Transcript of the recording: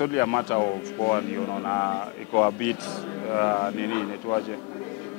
Only a matter of kuwa ndio unaona iko a bit nini inaitwaje.